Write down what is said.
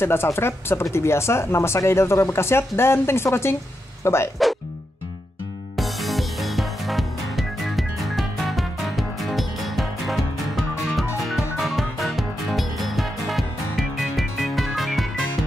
Dan subscribe seperti biasa. Nama saya Ida Berkhasiat dan thanks for watching. Bye bye.